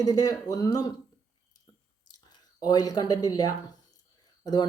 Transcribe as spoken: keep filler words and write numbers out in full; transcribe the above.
ഇതിൽ ഒന്നും oil content ഇല്ല. അതുകൊണ്ട്.